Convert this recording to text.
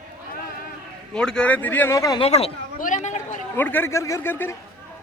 ഇങ്ങോട്ട് കയറി തിരികെ നോക്കണോ നോക്കണോ. ഇങ്ങോട്ട് കയറി കയറി കയറി കയറി കയറി.